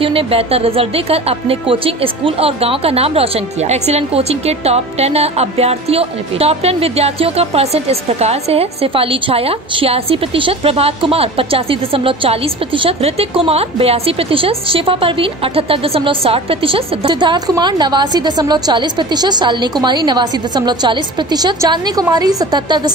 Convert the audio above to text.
ने बेहतर रिजल्ट देकर अपने कोचिंग स्कूल और गांव का नाम रोशन किया। एक्सीलेंट कोचिंग के टॉप 10 अभ्यर्थियों, टॉप 10 विद्यार्थियों का परसेंट इस प्रकार से है। शेफाली छाया 86%, प्रभात कुमार 85.40%, ऋतिक कुमार 82%, शिफा परवीन 78.60%, सिद्धार्थ कुमार 89.40%, शालिनी कुमारी 89.40%, चांदनी कुमारी 77।